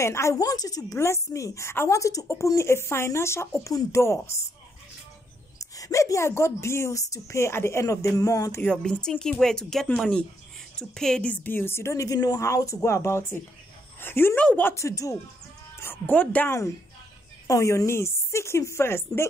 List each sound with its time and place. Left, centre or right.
0.0 s a woman's voice: left
0.4 s a man's voice: left
0.9 s a woman's voice: left
5.6 s speech: left
7.8 s a man's voice: left
9.2 s speech: centre
11.2 s a woman's voice: left
14.4 s speech: centre
14.7 s speech: left
16.1 s speech: centre
16.4 s a woman's voice: left